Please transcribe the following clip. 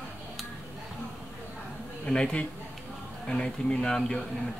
อันไหนที่มีน้ำเยอะนี่มัน